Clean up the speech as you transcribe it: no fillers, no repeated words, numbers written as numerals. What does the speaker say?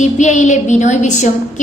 CPIയിലെ Binoy Viswam,